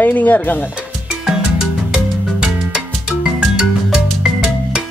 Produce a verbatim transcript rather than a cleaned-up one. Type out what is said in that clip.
ஷைனிங்காக இருக்காங்க.